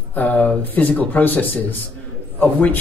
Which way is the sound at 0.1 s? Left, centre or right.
Left.